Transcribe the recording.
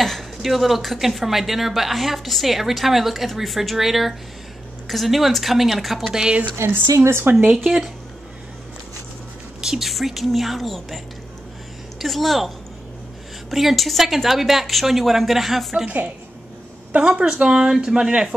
Do a little cooking for my dinner, but I have to say, every time I look at the refrigerator, because the new one's coming in a couple days, and seeing this one naked keeps freaking me out a little bit. Just a little. But here in 2 seconds, I'll be back showing you what I'm going to have for dinner. Okay. The humper's gone to Monday Night Football.